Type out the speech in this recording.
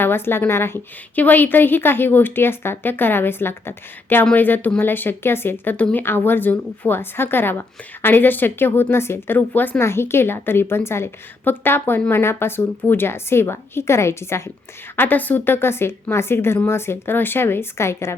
करावाच लागणार आहे किंवा इतरही काही गोष्टी असतात त्या कराव्याच लागतात. त्यामुळे जर तुम्हाला शक्य असेल तर तुम्ही आवर्जून उपवास हा करावा आणि जर शक्य होत नसेल तर उपवास नाही केला तरी पण चालेल. फक्त आपण मनापासून पूजा सेवा ही करायचीच आहे. आता सूतक असेल, मासिक धर्म असेल तर अशा वेळेस काय करावे?